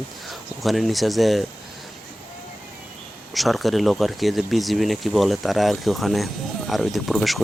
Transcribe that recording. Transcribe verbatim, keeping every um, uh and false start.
ওখানে নিচে যে সরকারি লোক আর কি, যে বিজিবি নাকি বলে, তারা আর কি ওখানে আর ওইদিক প্রবেশ।